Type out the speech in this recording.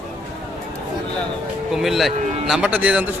কুমিল্লায়। নাম্বারটা দিয়ে দেন তো।